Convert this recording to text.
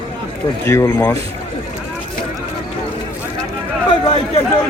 তো জিওল মাছ।